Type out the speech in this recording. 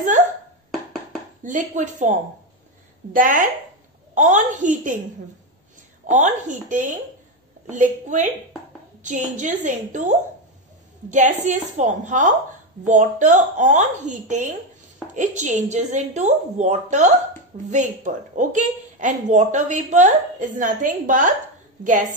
A liquid form. Then on heating, liquid changes into gaseous form. How? Water on heating, it changes into water vapor. Okay, and water vapor is nothing but gaseous.